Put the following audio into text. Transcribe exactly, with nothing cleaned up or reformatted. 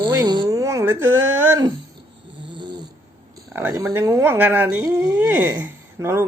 ยง่วงเหลือเกิน อะไรจะมันจะง่วงขนาดนี้ นอนลูก。